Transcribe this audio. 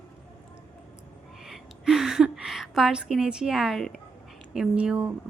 Purse কিনেছি আর এমনিও।